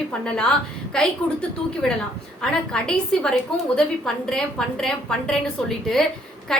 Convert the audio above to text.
பண்ணலாம், கை கொடுத்து தூக்கி விடலாம். ஆனா கடைசி வரைக்கும் உதவி பண்றேன் பண்றேன் பண்றேன்னு சொல்லிட்டு.